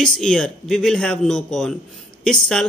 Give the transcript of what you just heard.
This year we will have no corn. इस साल।